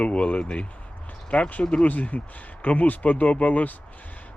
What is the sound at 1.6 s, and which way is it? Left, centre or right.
Speech, left.